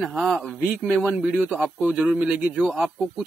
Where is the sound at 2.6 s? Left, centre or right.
Centre.